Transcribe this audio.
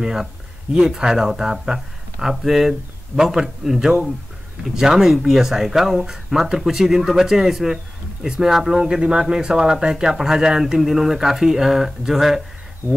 में आप ये फ़ायदा होता है आपका। आप जो एग्जाम है UPSI का वो मात्र कुछ ही दिन तो बचे हैं। इसमें आप लोगों के दिमाग में एक सवाल आता है क्या पढ़ा जाए अंतिम दिनों में, काफ़ी जो है।